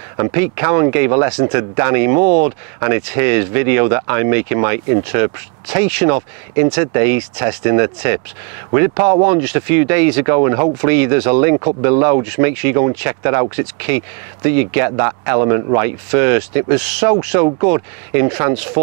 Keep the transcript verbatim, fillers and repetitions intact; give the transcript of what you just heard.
And Pete Cowen gave a lesson to Danny Maude, and it's his video that I'm making my interpretation of in today's Testing the Tips. We did part one just a few days ago, and hopefully there's a link up below. Just make sure you go and check that out, because it's key that you get that element right first. It was so, so good in transforming.